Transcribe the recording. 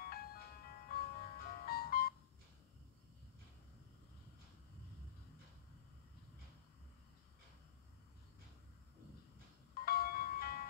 (no speech)